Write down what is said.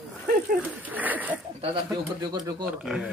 Ntar diukur, diukur, diukur.